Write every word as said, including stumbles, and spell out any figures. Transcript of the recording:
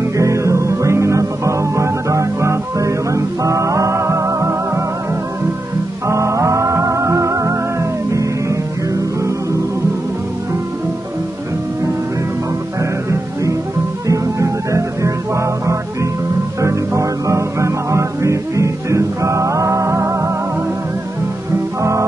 Gale, winging up above where the dark clouds sail and fly. I need you. Listen to the rhythm of the padded feet, stealing through the desert, hear his wild heartbeat, searching for his love, and my heart repeats his cry.